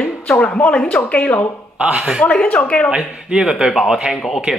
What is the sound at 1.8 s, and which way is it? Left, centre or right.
Speech, right.